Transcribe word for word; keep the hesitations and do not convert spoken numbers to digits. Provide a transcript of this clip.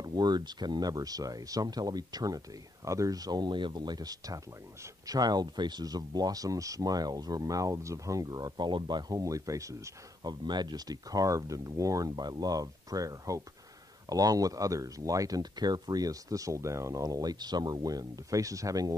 Words can never say. Some tell of eternity, others only of the latest tattlings. Child faces of blossom smiles or mouths of hunger are followed by homely faces of majesty carved and worn by love, prayer, hope. Along with others, light and carefree as thistledown on a late summer wind, faces having